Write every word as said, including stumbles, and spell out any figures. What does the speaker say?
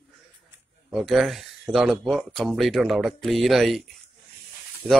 Okay, ഇതാണിപ്പോൾ complete ഉണ്ട്, അവിടെ ക്ലീനായി. ഇതാണ്.